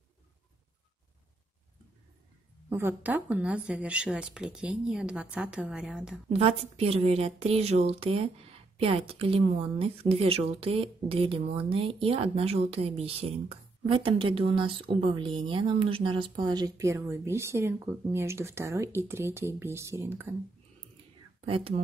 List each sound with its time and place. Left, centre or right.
2.7 s speech: centre
6.2 s a woman's voice: right
21.5 s a woman's voice: right